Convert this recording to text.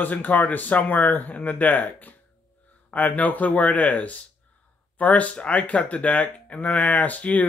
Card is somewhere in the deck. I have no clue where it is. First, I cut the deck, and then I asked you.